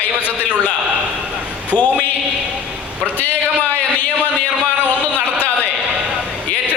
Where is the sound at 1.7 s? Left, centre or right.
Left.